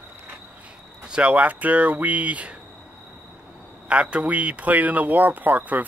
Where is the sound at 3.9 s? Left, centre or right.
Centre.